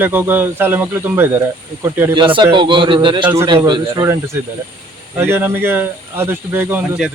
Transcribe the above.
ಹೋಗೋ ಶಾಲೆ ಮಕ್ಕಳು ತುಂಬಾ ಇದ್ದಾರೆ. ಕೊಟ್ಟಿಯಾಡಿ ಕೆಲ್ಸಕ್ಕೆ ಹೋಗೋರು ಇದ್ದಾರೆ, student ಕೆಲಸಕ್ಕೆ ಹೋಗೋರು ಸ್ಟೂಡೆಂಟ್ಸ್ ಇದ್ದಾರೆ. ಹಾಗೆ ನಮಗೆ ಆದಷ್ಟು ಬೇಗ ಒಂದು.